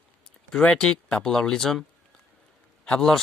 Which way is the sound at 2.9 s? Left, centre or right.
Centre.